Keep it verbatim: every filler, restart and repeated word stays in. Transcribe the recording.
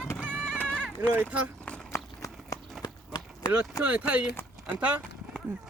일로 와, 타. 어, 일로 와, 태원이 타 이게. 안 타? 응.